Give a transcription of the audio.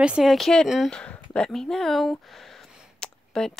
Missing a kitten, let me know. But